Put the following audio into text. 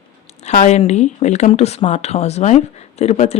Hi అండి, welcome to smart housewife. Tirupati.